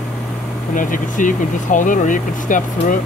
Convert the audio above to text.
And as you can see, you can just hold it or you can step through it.